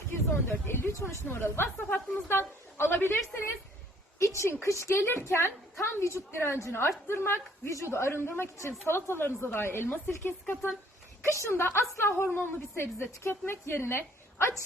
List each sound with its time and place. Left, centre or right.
0.1 s speech: left
4.2 s speech: left
11.3 s speech: left